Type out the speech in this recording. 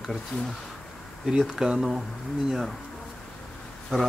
Картина. Редко оно меня.